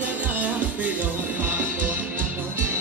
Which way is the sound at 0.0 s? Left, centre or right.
Right.